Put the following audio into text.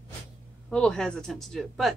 A little hesitant to do it, but